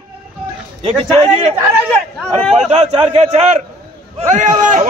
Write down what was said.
ये कितने है जी? अरे पलटाओ, चार के चार।